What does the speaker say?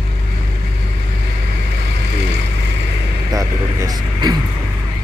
Oke, kita turun guys.